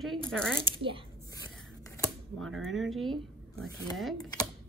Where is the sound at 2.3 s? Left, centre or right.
Centre.